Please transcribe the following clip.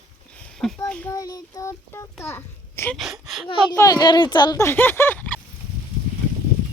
पप्पा घरी तो का? पप्पा घरी चालता.